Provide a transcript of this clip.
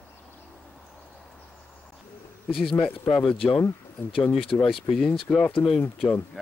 This is Matt's brother John, and John used to race pigeons. Good afternoon, John.